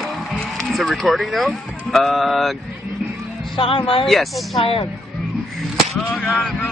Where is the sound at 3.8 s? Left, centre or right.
Left.